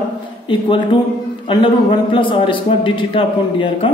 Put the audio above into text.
Equal to under root 1 plus r square d theta upon d r का।